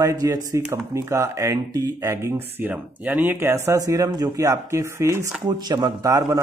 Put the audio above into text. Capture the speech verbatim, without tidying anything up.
G H C company का anti ageing serum, यानी एक ऐसा सीरम जो कि आपके फेस को चमकदार बना।